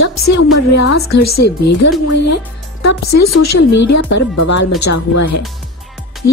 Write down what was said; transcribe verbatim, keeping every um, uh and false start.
जब से उमर रियाज घर से बेघर हुए हैं, तब से सोशल मीडिया पर बवाल मचा हुआ है।